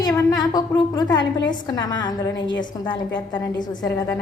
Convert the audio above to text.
ఏమన్నా పప్పులు ఉప్పులు తాలింపులు వేసుకున్నామా, అందులో నెయ్యి వేసుకుని తాలింపు వేస్తానండి. చూసారు కదా.